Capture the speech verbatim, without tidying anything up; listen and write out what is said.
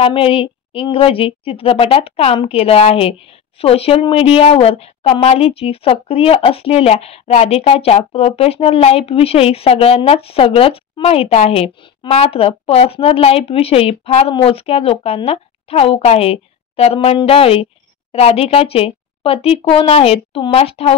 तामिळी, इंग्रजी चित्रपटात काम केलं आहे. सोशल मीडियावर कमालीची सक्रिय असलेल्या राधिकाच्या प्रोफेशनल लाईफविषयी सगळ्यांनाच सगळंच माहीत आहे. मात्र पर्सनल लाईफविषयी फार मोजक्या लोकांना ठाऊक आहे. तर मंडळी, राधिकाचे पती कोण आहेत तुम्हास ठाऊक?